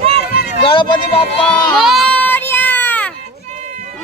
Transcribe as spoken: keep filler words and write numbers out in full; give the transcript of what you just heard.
Ganpati Bappa. Morya.